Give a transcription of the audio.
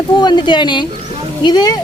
பூ வந்துட்டு இது.